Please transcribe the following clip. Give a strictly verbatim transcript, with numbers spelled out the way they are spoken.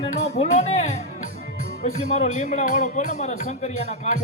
ન ભૂલો ને પછી મારો લીમડા વાળો બોલે, મારા શંકરિયાના કાંઠે.